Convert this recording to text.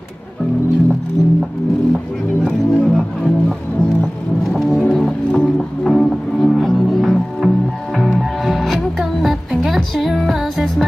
힘껏 내팽개친 roses.